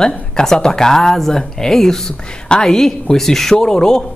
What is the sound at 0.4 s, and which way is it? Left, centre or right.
Speech, centre.